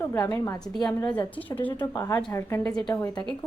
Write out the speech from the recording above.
গ্রামের মাঝ দিয়ে আমরা যাচ্ছি, ছোটো ছোটো পাহাড় ঝাড়খণ্ডে যেটা হয়ে থাকে। খুব।